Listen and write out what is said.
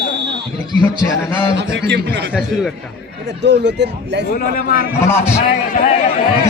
এখানে কি হচ্ছে? শুরু একটা। Number 8।